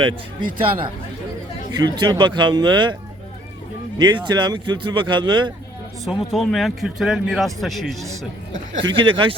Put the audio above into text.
Evet. Bir tane. Kültür Bakanlığı. Neydi Selami? Kültür Bakanlığı. Somut olmayan kültürel miras taşıyıcısı. Türkiye'de kaç